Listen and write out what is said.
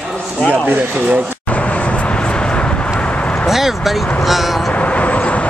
You got to be there for the egg. Well, hey everybody.